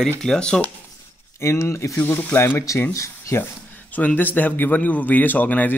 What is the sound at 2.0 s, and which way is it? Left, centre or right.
Speech, left.